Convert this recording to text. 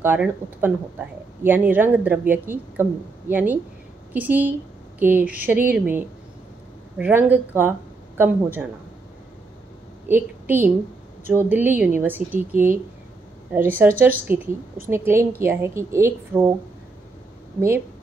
कारण उत्पन्न होता है, यानी रंग द्रव्य की कमी, यानी किसी के शरीर में रंग का कम हो जाना। एक टीम जो दिल्ली यूनिवर्सिटी के रिसर्चर्स की थी, उसने क्लेम किया है कि एक फ्रॉग में।